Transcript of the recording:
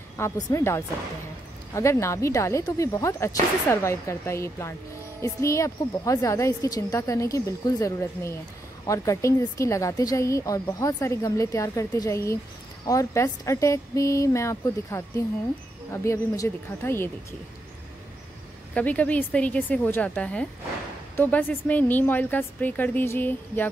आप उसमें डाल सकते हैं। अगर ना भी डालें तो भी बहुत अच्छे से सर्वाइव करता है ये प्लांट, इसलिए आपको बहुत ज़्यादा इसकी चिंता करने की बिल्कुल ज़रूरत नहीं है। और कटिंग्स इसकी लगाते जाइए और बहुत सारे गमले तैयार करते जाइए। और पेस्ट अटैक भी मैं आपको दिखाती हूँ, अभी अभी मुझे दिखा था, ये देखिए कभी कभी इस तरीके से हो जाता है। तो बस इसमें नीम ऑयल का स्प्रे कर दीजिए या